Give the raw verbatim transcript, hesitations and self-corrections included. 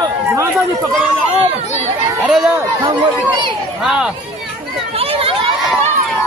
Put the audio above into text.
माता जी पकड़ो जाओ। अरे जा। हाँ।